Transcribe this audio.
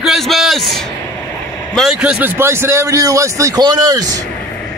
Christmas! Merry Christmas, Bryson Avenue, Wesley Corners.